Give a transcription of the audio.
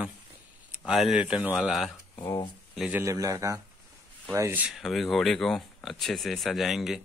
Oil return वाला वो laser leveller का। गाइस अभी घोड़े को अच्छे से सजाएंगे।